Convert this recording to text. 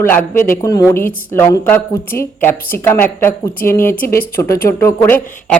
লাগবে। দেখুন মরিচ, লঙ্কা কুচি, ক্যাপসিকাম একটা কুচিয়ে নিয়েছি বেশ ছোট ছোট করে।